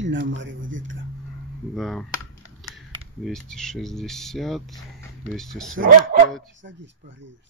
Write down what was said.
Сильно марево, детка. Да. 260, 245. Садись, погреешься.